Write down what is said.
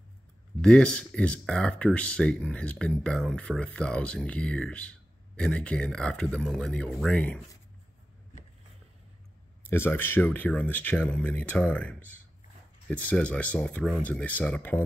This is after Satan has been bound for 1,000 years, and again after the millennial reign. As I've showed here on this channel many times, it says, I saw thrones and they sat upon